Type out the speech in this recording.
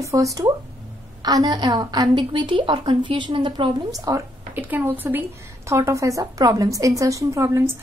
Refers to ambiguity or confusion in the problems, or it can also be thought of as a problems, insertion problems.